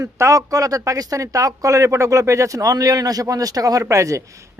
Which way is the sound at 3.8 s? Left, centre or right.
Right.